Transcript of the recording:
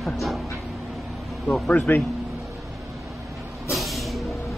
Little frisbee.